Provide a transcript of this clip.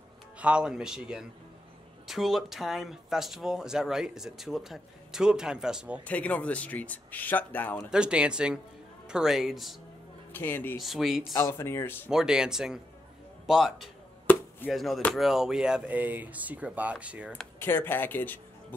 Holland, Michigan. Tulip Time Festival. Is that right? Is it Tulip Time? Tulip Time Festival. Taking over the streets. Shut down. There's dancing, parades, candy, sweets, elephant ears, more dancing. But you guys know the drill. We have a secret box here. Care package.